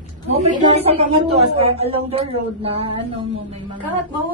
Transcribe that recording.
Mo sa pangadto as along the road na ano mo may mga Kahat.